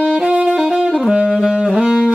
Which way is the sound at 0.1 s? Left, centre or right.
Right.